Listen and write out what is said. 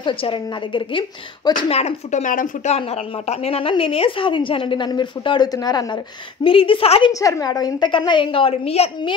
వచ్చారండి నా దగ్గరికి వచ్చి madam photo, madam photo అన్నారనమాట. నేను అన్నాను, నేనేం సాధించానండి, నన్ను మీరు ఫోటో అడుగుతున్నారు అన్నారు. మీరు ఇది సాధించారు మేడం, ఇంతకన్నా ఏం కావాలి? మీ